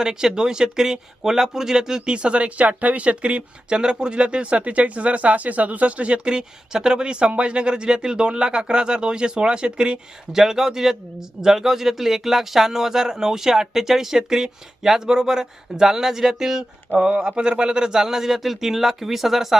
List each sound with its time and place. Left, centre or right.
0.0 s speech: centre
10.3 s a man's voice: centre
17.0 s a man's voice: right; by 19.5 s centre